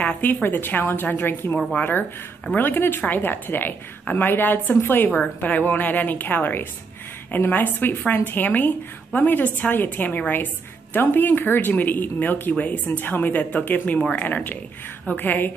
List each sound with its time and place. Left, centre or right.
0.0 s a woman's voice: left
5.1 s a woman's voice: left